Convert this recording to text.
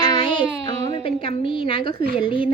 Ice อ๋อ มันเป็น gummy นะ ก็คือเยลลี่